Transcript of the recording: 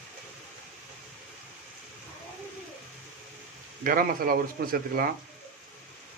கரம் மசாலா ஒரு ஸ்பூன் சேர்த்துக்கலாம்.